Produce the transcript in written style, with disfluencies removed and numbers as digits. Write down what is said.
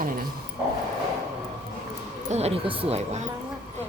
อะไรนะ เออ อันนี้ก็สวยว่ะ